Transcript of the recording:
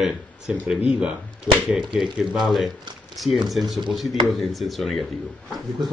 Sempre viva, cioè che vale sia in senso positivo sia in senso negativo. Di questo.